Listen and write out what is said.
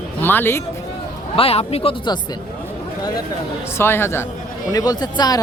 মালিক ভাই, আপনি কত চাচ্ছেন? 6000। উনি বলছে 4।